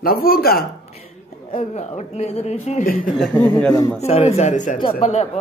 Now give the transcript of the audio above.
నవ్వు ఇంకా రావట్లేదు రిషి. కదమ్మా. సరే సరే సరే. చెప్పలేక.